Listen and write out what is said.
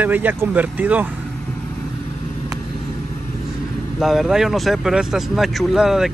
Se ve ya convertido. La verdad yo no sé, pero esta es una chulada de